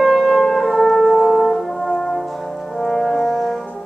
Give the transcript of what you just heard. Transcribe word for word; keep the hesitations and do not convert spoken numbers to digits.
(no speech)